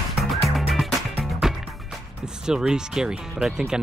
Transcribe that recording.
It's still really scary, but I think I